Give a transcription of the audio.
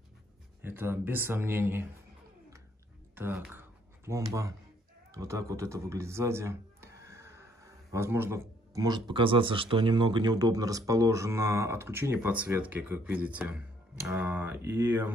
Это без сомнений. Так, пломба. Вот так вот это выглядит сзади. Возможно, может показаться, что немного неудобно расположено отключение подсветки, как видите. И